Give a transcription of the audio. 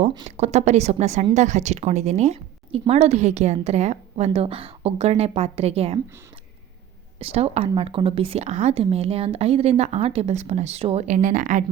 ಕೊತ್ತಂಬರಿ ಸೊಪ್ಪನ್ನ ಸಣ್ಣದಾಗಿ ಹಚ್ಚಿಟ್ಕೊಂಡಿದ್ದೀನಿ. ಈಗ ಮಾಡೋದು ಹೇಗೆ ಅಂದರೆ, ಒಂದು ಒಗ್ಗರಣೆ ಪಾತ್ರೆಗೆ ಸ್ಟವ್ ಆನ್ ಮಾಡಿಕೊಂಡು ಬಿಸಿ ಆದಮೇಲೆ ಒಂದು 5ರಿಂದ 6 ಟೇಬಲ್ ಸ್ಪೂನಷ್ಟು ಎಣ್ಣೆನ ಆ್ಯಡ್.